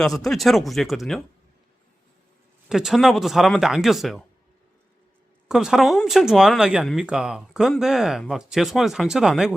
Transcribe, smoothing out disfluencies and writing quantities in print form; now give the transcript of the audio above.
가서 뜰채로 구조했거든요. 그래서 첫날부터 사람한테 안겼어요. 그럼 사람 엄청 좋아하는 아기 아닙니까? 그런데 막 제 손에 상처 다 내고.